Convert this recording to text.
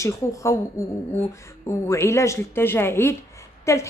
الشيخوخة وعلاج للتجاعيد. ثالث.